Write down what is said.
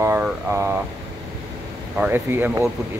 Our FEM output is